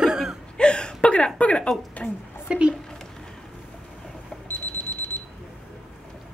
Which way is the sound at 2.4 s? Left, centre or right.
Right.